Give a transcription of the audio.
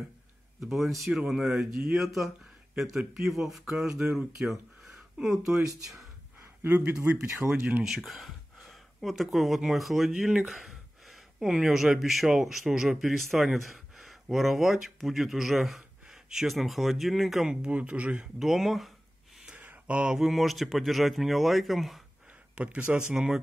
Сбалансированная диета – это пиво в каждой руке. Ну, то есть, любит выпить холодильничек. Вот такой вот мой холодильник. Он мне уже обещал, что уже перестанет воровать, будет уже честным холодильником, будет уже дома. А вы можете поддержать меня лайком, подписаться на мой